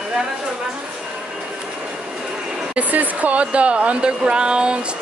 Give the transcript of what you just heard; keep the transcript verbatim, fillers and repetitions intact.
This is called the underground.